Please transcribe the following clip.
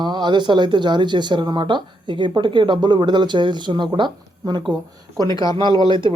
ఆదేశాలు అయితే జారీ చేశారనమాట. ఇక ఇప్పటికే డబ్బులు విడుదల చేయాల్సి ఉన్నా కూడా మనకు కొన్ని కారణాల వల్ల అయితే.